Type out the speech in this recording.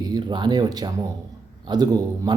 రానే వచ్చాము. అదుగో.